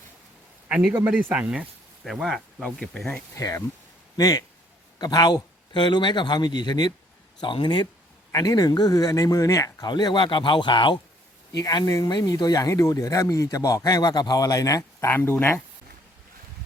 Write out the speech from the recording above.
อันนี้ก็ไม่ได้สั่งนะ แต่ว่าเราเก็บไปให้แถม นี่ กะเพราเธอรู้ไหมกะเพรามีกี่ชนิดสองชนิด อันที่หนึ่งก็คือในมือเนี่ย เขาเรียกว่ากะเพราขาว อีกอันนึงไม่มีตัวอย่างให้ดูเดี๋ยวถ้ามีจะบอกให้ว่ากะเพราอะไรนะ ตามดูนะ